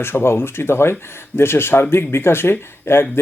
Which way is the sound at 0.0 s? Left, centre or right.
Left.